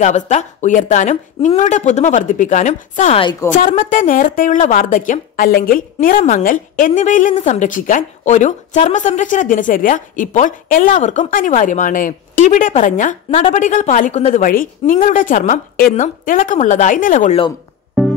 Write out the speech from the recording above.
അവസ്ഥ ഉയർത്താനും നിങ്ങളുടെ പുതുമ വർദ്ധിപ്പിക്കാനും സഹായിക്കും. ചർമ്മത്തെ നേരത്തെയുള്ള വാർദ്ധക്യം അല്ലെങ്കിൽ നിറം മങ്ങൽ എന്നിവയിൽ നിന്ന് സംരക്ഷിക്കാൻ ഒരു ചർമ്മ സംരക്ഷണ ദിനചര്യ ഇപ്പോൾ എല്ലാവർക്കും അനിവാര്യമാണ്. ഇവിടെ പറഞ്ഞ നടപടികൾ പാലിക്കുന്നത് വഴി നിങ്ങളുടെ ചർമ്മം എന്നും തിളക്കമുള്ളതായി നിലകൊള്ളും.